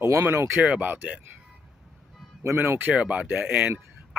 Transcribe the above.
A woman don't care about that. Women don't care about that. And